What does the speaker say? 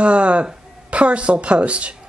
parcel post.